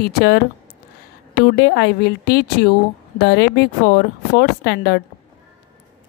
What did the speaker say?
Teacher. Today I will teach you the Arabic for 4th standard.